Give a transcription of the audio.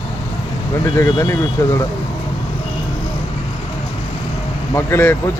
2 jug தண்ணி குடிச்சதோட மக்களே கோச்சி.